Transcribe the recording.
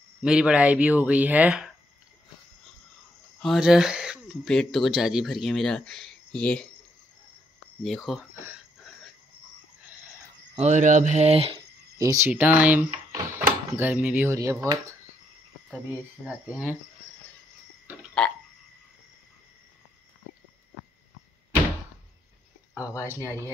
मेरी पढ़ाई भी हो गई है और पेट तो कुछ ज़्यादा ही भर गया मेरा, ये देखो। और अब है एसी टाइम, गर्मी भी हो रही है बहुत, तभी एसी लगाते हैं। आवाज़ नहीं आ रही है।